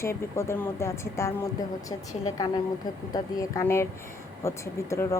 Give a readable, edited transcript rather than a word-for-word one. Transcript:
বিপদের মধ্যে আছি, তার মধ্যে হচ্ছে ছেলে কানের মধ্যে কুতা দিয়ে কানের হচ্ছে ভিতরে।